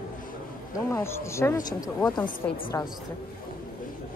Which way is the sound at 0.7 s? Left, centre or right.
Centre.